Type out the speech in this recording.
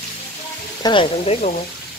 Khách hàng thân thiết luôn hả?